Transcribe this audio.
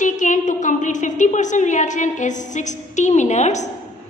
Taken to complete 50% reaction is 60 minutes.